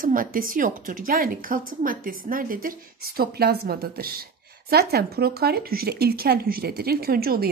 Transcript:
Maddesi yoktur. Yani kalıtım maddesi nerededir? Sitoplazmadadır. Zaten prokaryot hücre ilkel hücredir. İlk önce onu